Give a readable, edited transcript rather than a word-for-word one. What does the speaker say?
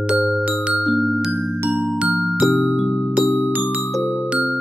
(no speech)